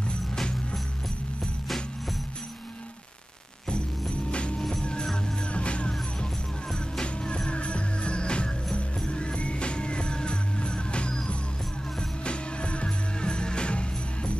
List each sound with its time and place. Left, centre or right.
4.1 s a sound: left
4.6 s music: centre
5.5 s music: left
6.7 s music: left
12.3 s music: left